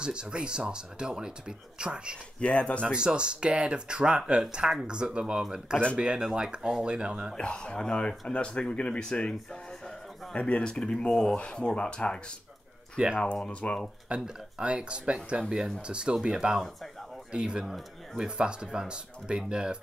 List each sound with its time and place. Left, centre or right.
0.0 s speech: centre
2.4 s speech: left
2.9 s speech: centre
7.3 s speech: centre
10.4 s speech: left
12.9 s speech: centre
13.5 s speech: left
14.0 s speech: centre